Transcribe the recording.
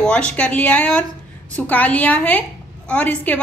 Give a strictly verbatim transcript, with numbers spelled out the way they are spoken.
Wash कर लिया है और सुखा लिया है। और इसके बाद।